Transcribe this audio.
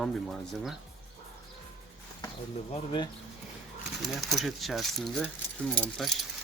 Bir malzeme. Ağırlığı var ve yine poşet içerisinde tüm montaj.